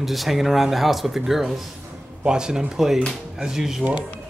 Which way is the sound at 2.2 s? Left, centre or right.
Centre.